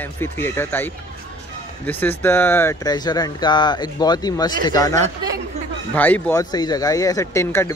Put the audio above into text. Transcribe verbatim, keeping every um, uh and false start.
Amphitheatre type. This is the treasure hunt का एक बहुत ही मस्त ठिकाना भाई, बहुत सही जगह है ये। ऐसे टिन का।